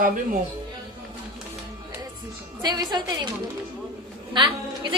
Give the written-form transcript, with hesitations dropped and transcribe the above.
Sabi mo. Sa'yo, resulta ni mo. Ha? Kasi